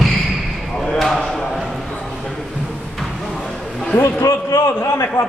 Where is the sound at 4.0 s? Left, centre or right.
Left.